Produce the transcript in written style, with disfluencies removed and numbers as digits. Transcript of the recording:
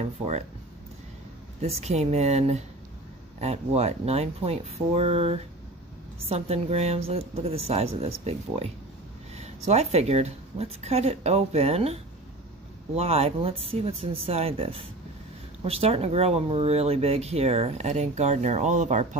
For it. This came in at what, 9.4 something grams? Look at the size of this big boy. So I figured, let's cut it open live and let's see what's inside this. We're starting to grow them really big here at Ink Gardener. All of our